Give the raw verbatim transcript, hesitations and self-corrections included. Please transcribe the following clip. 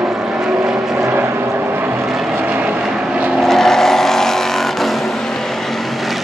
(no speech)